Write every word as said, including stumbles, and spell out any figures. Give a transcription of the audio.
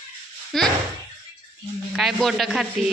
हम्म? काय बोट खाती.